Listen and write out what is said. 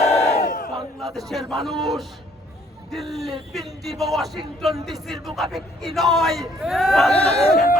বাংলাদেশের মানুষ দিল্লি, পিন্ডি বা ওয়াশিংটন ডিসির মুখাপেক্ষী নয়। বাংলাদেশের।